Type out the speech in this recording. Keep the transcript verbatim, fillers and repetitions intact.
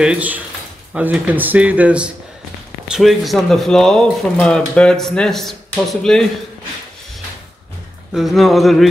As you can see, there's twigs on the floor from a bird's nest, possibly. There's no other reason.